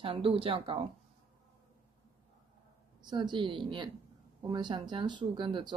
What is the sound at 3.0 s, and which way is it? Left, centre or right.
Speech, centre.